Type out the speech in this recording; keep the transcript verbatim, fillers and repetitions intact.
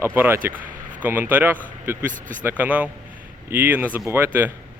Апаратик в коментарях, підписуйтесь на канал і не забувайте.